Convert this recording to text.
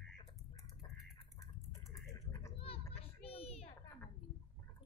Пошли.